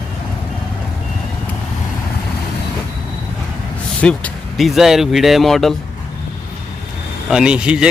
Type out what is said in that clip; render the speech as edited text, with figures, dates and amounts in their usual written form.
Swift Dzire VDI model आणि ही जे.